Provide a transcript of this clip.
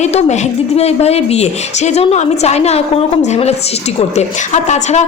এই তো মেহেক দিদিভাই ভাইয়ের বিয়ে, সেজন্য আমি চাই না কোনো রকম ঝামেলা সৃষ্টি করতে। আর তাছাড়া।